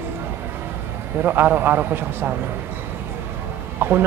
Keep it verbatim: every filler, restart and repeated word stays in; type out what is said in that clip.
Pero araw-araw ko siya kasama. Ako na.